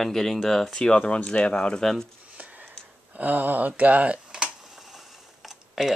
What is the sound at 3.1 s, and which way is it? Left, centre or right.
Speech, right.